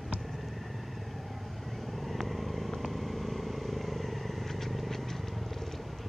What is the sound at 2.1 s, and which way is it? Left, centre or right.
Vehicle, centre.